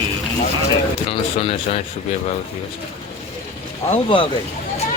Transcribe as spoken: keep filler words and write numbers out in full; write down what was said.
ત્રણસો ને સાઠ રૂપિયા ભાવ થયો છે. આવું ભાવ કઈ.